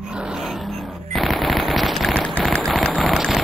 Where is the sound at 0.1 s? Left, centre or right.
Centre.